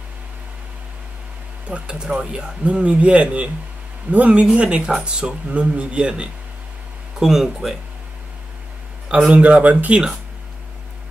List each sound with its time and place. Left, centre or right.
1.7 s speech: centre
7.2 s speech: centre
9.3 s speech: right